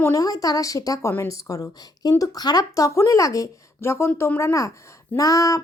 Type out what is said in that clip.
মনে হয় তারা সেটা কমেন্টস করো, কিন্তু খারাপ তখনই লাগে যখন তোমরা না না।